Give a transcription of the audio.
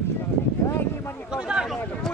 Ej, nie ma nikogo na lewo.